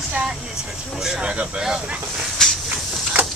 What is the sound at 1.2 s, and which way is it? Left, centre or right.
Speech, centre.